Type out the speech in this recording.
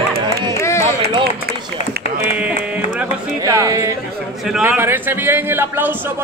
Papelón, picha. Una cosita. Me parece bien el aplauso.